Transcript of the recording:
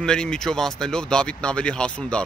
Միջով անցնելով Դավիթն ավելի հասուն դարձավ։